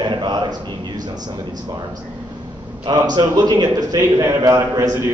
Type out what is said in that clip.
Antibiotics being used on some of these farms. So looking at the fate of antibiotic residue.